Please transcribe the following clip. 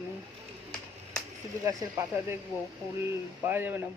শুধু গাছের পাতা দেখবো, ফুল পাওয়া যাবে না।